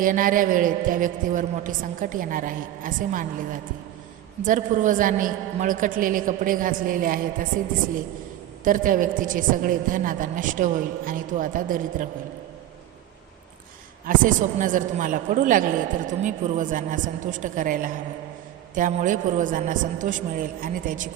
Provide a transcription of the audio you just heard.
येणाऱ्या वेळेत त्या व्यक्तीवर मोठे संकट येणार आहे असे मानले जाते. जर पूर्वजांनी मळकटलेले कपडे घातलेले आहेत असे दिसले तर त्या व्यक्तीचे सगळे धन आता नष्ट होईल आणि तो आता दरिद्र होईल. असे स्वप्न जर तुम्हाला पडू लागले तर तुम्ही पूर्वजांना संतुष्ट करायला हवं. त्यामुळे पूर्वजांना संतोष मिळेल आणि त्याची.